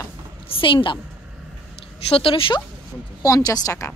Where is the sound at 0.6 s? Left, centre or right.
Left.